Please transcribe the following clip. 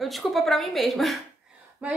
Eu desculpa pra mim mesma. Mas